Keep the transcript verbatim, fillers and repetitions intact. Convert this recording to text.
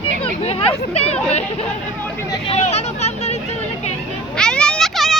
আল্লাহ আল্লাহ করো।